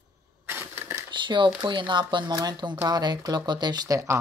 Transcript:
Și o pui în apă în momentul în care clocotește apa.